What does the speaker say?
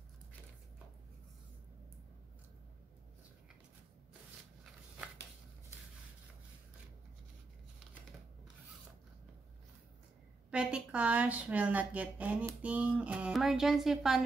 Petty cash will not get anything, and emergency fund.